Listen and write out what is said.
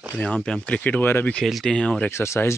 तो यहाँ पे हम क्रिकेट वगैरह भी खेलते हैं और एक्सरसाइज।